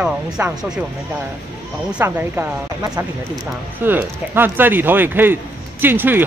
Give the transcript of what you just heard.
网络上搜寻我们的网络上的一个卖产品的地方。是，那在里头也可以进去。